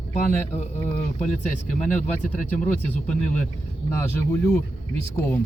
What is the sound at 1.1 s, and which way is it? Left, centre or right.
Speech, left.